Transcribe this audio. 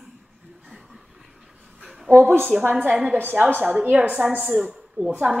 我不喜欢在那个小小的1、2、3、4、5上面。